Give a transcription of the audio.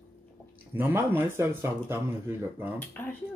Nòmalman, e sèl sa pou ta manje lòt la. Ah, chéri.